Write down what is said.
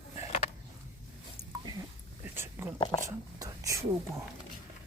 이건 우선 다 치우고.